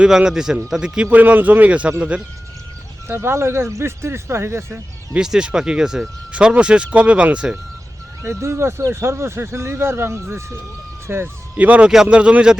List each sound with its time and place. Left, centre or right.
0.0 s speech: centre
1.1 s speech: right
3.1 s speech: right
5.2 s speech: centre
8.2 s speech: right
11.5 s speech: right
11.9 s speech: centre